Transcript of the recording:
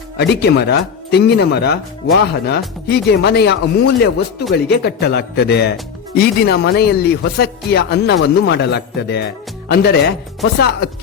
ಅಡಿಕೆ ಮರ, ತೆಂಗಿನ ಮರ, ವಾಹನ ಹೀಗೆ ಮನೆಯ ಅಮೂಲ್ಯ ವಸ್ತುಗಳಿಗೆ ಕಟ್ಟಲಾಗ್ತದೆ. ಈ ದಿನ ಮನೆಯಲ್ಲಿ ಹೊಸಕ್ಕಿಯ ಅನ್ನವನ್ನು ಮಾಡಲಾಗ್ತದೆ. ಅಂದರೆ ಹೊಸ ಅಕ್ಕಿ.